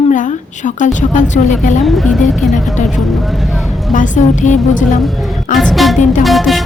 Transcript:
আমরা সকাল সকাল চলে গেলাম ঈদের কেনাকাটার জন্য। বাসে উঠেই বুঝলাম আজকের দিনটা হয়তো।